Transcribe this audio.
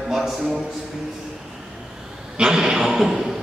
Maximum speed. Giới hạn cao độ.